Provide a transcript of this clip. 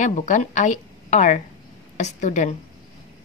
Bukan I are a student.